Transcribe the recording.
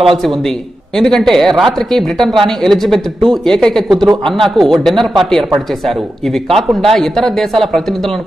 కలవాల్సి ఉంది. ఎందుకంటే రాత్రికి బ్రిటన్ రాణి ఎలిజబెత్ II ఏకైక కూతురు అన్నాకు డిన్నర్ పార్టీ ఏర్పాటు చేశారు. ఇవి కాకుండా ఇతర దేశాల ప్రతినిధులను